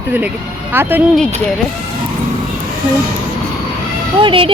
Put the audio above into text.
ಆತೊಂಜಿಜ್ಜೆರ್. ಓಡಿ.